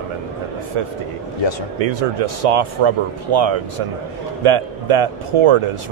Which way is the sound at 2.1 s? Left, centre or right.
Right.